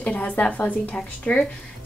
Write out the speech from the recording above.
It has that fuzzy texture.